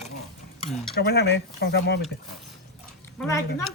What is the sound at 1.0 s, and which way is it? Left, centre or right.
Speech, left.